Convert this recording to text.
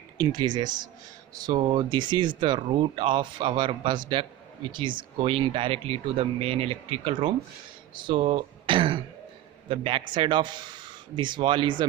Increases. So this is the route of our busduct, which is going directly to the main electrical room. So the back side of this wall is a